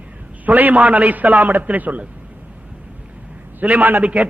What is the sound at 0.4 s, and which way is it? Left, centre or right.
A man's voice, right.